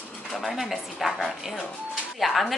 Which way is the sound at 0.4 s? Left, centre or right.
Centre.